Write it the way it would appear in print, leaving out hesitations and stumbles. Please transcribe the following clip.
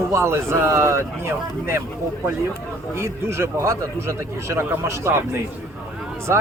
За днем опалів і дуже багато, дуже такий широкомасштабний.